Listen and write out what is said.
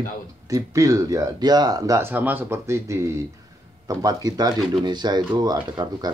Di bill ya, dia nggak sama seperti di tempat kita di Indonesia itu ada kartu.